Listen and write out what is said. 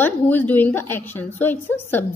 One who is doing the action. So it's a subject.